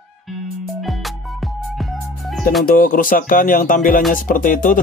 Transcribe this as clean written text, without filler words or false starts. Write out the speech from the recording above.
Dan untuk kerusakan yang tampilannya seperti itu.